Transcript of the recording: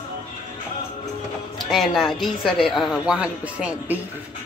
And these are the 100% beef.